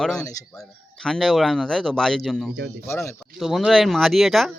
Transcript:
গরম। ঠান্ডায় ওড়ায় না, তাই তো, বাজের জন্য। গরমের। তো বন্ধুরা, এর মাদি এটা।